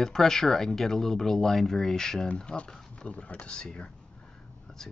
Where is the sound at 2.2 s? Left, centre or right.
Left.